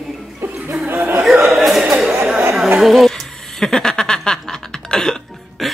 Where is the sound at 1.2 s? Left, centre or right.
Centre.